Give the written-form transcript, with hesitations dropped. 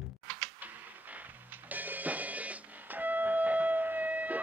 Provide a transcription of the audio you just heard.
(no speech)